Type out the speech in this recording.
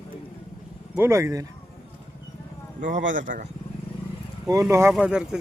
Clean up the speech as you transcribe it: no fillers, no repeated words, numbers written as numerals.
बोलवा की त्याला. लोहा बाजार टाका. हो, लोहा बाजारचं.